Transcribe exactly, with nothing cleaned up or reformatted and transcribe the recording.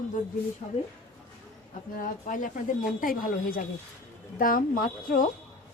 সুন্দর জিনিস হবে, আপনারা পাইলে আপনাদের মনটাই ভালো হয়ে যাবে। দাম মাত্র।